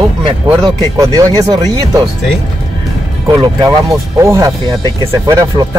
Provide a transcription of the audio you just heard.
Me acuerdo que cuando iban esos rillitos, ¿sí?, colocábamos hojas, fíjate, que se fueran flotando.